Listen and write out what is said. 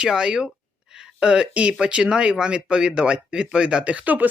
Чаю і починаю вам відповідати. Хто